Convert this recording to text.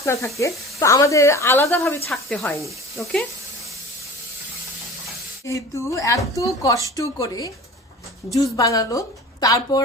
না থাকে, তো আমাদের আলাদাভাবে ছাঁকতে হয়নি। ওকে, যেহেতু এত কষ্ট করে জুস বানালো, তারপর।